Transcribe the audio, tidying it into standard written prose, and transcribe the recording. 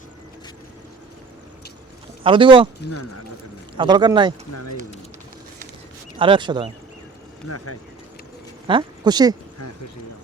আরো দিব? না না, দরকার নাই। আর দরকার নাই? না না, এই আরো 100 দেন। না, খাই। হ্যাঁ, খুশি? হ্যাঁ, খুশি।